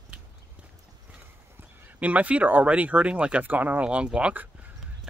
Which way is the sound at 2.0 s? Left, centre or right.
Right.